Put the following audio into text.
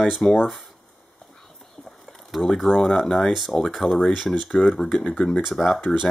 Nice morph. Really growing out nice. All the coloration is good. We're getting a good mix of apters